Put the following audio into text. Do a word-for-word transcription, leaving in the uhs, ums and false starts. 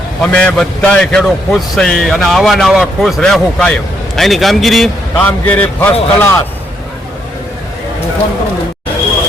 અમે બધાય ખેડૂત ખુશ છીએ અને આવા ને આવા ખુશ રહેવું કાયમ. અહીંની કામગીરી? કામગીરી ફર્સ્ટ ક્લાસ.